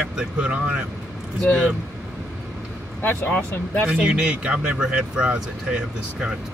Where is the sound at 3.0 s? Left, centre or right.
Left.